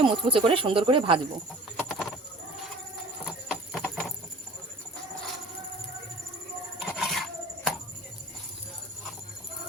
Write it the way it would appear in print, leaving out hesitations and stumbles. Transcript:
মুচমুচে করে সুন্দর করে ভাজবো।